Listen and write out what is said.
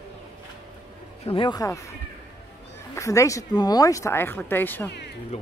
Ik vind hem heel gaaf. Ik vind deze het mooiste eigenlijk, deze.